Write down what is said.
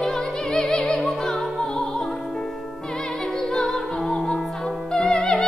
Dio d'amor, bella rosa.